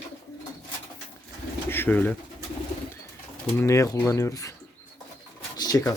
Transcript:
Şöyle. Bunu neye kullanıyoruz? Çiçek.